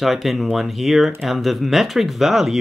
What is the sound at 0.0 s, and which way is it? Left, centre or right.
Speech, centre.